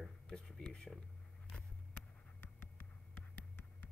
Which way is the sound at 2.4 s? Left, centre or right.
Left.